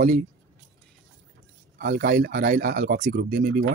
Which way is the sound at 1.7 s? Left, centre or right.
Right.